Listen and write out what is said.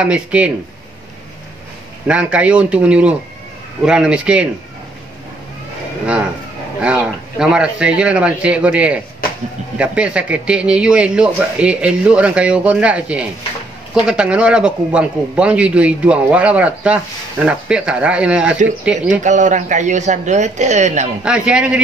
Miskin. Nan kayo untuak manyuruah urang nan miskin. Ha. Ha. Nan marasai je lah nan bansek ko deh. Dapek saketek nyo, iyo elok, elok urang kayo ko ndak, ceh. Ko ka tangan awak lah bakubang-kubang jo iduang-iduang awak lah baratah. Nan dapek karak nan saketek nyo. Itu kalau urang kayo sado itu ndak mungkin. Ah, sia nan